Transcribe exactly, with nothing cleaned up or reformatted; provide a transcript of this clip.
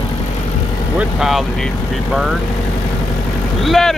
Wood pile that needs to be burned. Let